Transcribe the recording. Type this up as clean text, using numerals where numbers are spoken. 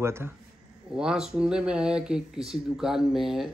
हुआ था? वहाँ सुनने में आया कि किसी दुकान में।